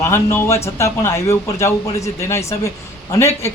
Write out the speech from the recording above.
વાહન ન હોવા છતાં પણ હાઈવે ઉપર જવું પડે છે. તેના હિસાબે અનેક.